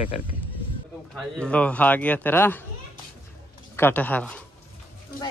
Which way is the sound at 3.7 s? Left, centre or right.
Centre.